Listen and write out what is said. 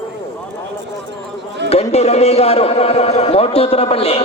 గండి రవి గారు మోట్నూతలపల్లి.